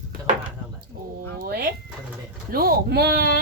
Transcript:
จะเข้ามาทางไหน โอ้ย ทางแรก ลูกหมอ